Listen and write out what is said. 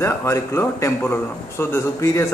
The auriculotemporal nerve. So the superior